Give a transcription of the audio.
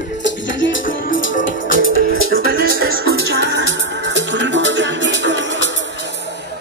Ya llegó, lo puedes escuchar, tu ritmo ya llegó.